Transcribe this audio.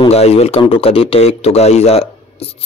Guys, welcome to Qadeer Tech. तो guys,